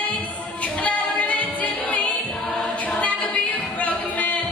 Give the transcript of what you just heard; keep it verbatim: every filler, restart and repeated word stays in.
And that really didn't mean I could be a broken man.